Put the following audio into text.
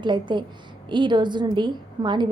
ఈ రోజు నుండి మాని.